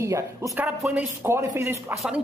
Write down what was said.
Os caras foram na escola e fez a sala.